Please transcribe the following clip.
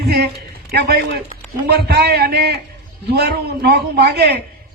છે કે ભાઈ ઉંમર થાય અને જુવારું નોખું માગે.